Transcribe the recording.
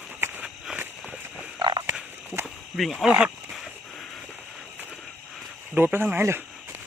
วิ่งเอาแล้วครับ โดดไปทางไหนเลย